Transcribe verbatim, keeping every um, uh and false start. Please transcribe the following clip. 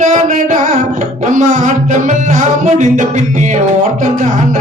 தானடா. நம்ம ஆட்டமெல்லாம் முடிந்த பின்னே ஓட்டம் தானடா.